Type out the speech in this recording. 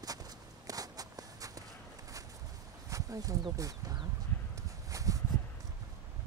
マンションどこ行った？